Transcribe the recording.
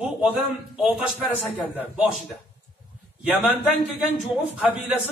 Bu odam otashparast ekanlar boshida. Yamandan kelgan Ju'uf qabilasi.